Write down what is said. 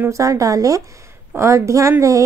अनुसार डालें और ध्यान रहे।